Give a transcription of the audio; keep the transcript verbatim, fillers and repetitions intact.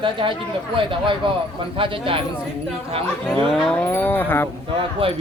ถ้าจะให้กินแต่กล้วยแต่อ้อยก็มันค่าใช้จ่ายมันสูงช้างมันกิน อ๋อ เยอะ ครับ แต่ว่ากล้วย